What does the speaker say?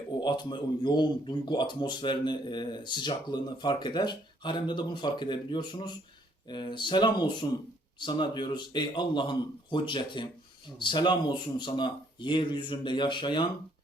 O yoğun duygu atmosferini, sıcaklığını fark eder. Haremde de bunu fark edebiliyorsunuz. Selam olsun sana diyoruz ey Allah'ın hücceti. Selam olsun sana yeryüzünde yaşayan.